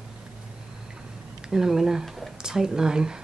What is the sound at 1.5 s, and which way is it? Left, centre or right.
Speech, centre.